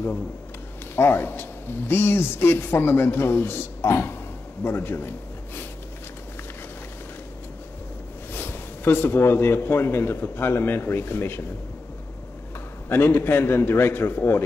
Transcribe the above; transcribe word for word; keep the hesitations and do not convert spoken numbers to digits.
Government. All right. These eight fundamentals are, Brother Jermaine. First of all, the appointment of a parliamentary commissioner, an independent director of audit.